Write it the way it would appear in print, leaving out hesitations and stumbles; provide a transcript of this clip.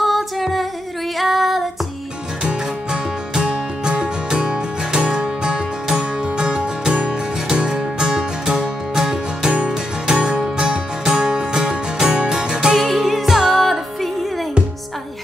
Alternate reality. These are the feelings I